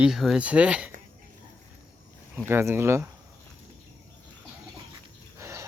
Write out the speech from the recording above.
কি হয়েছে গাছগুলো।